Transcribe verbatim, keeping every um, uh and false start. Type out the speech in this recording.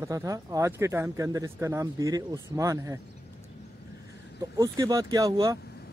था। आज के टाइम के अंदर इसका नाम बीर उस्मान है। तो उसके बाद क्या हुआ?